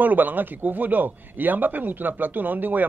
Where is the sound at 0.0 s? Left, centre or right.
Right.